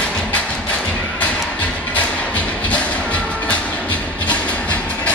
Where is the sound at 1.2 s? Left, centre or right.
Left.